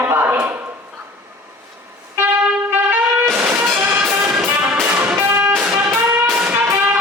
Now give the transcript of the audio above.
Vale.